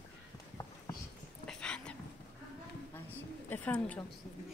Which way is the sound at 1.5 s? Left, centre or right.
Centre.